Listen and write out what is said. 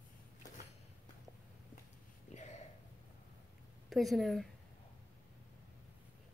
Prisoner.